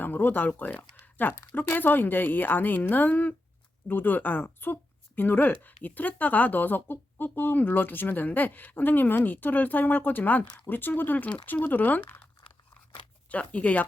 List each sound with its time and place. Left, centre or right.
0.0 s speech: left
13.3 s speech: left